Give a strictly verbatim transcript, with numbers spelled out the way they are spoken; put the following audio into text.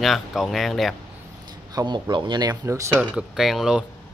Nha, cầu ngang đẹp, không một lỗ nha anh em, nước sơn cực keng luôn.